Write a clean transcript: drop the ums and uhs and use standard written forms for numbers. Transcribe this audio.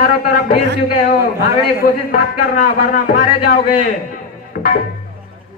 चारों तरफ घिर चुके हो, भागने की कोशिश मत करना वरना मारे जाओगे।